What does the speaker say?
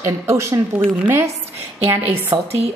An ocean blue mist, and a salty